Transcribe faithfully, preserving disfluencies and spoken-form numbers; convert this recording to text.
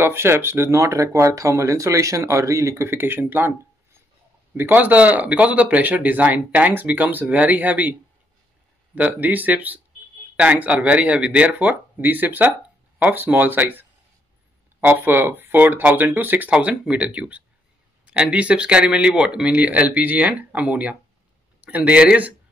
Of ships does not require thermal insulation or reliquefaction plant. Because the because of the pressure design, tanks becomes very heavy. The these ships tanks are very heavy. Therefore, these ships are of small size, of uh, four thousand to six thousand meter cubes. And these ships carry mainly what? Mainly L P G and ammonia. And there is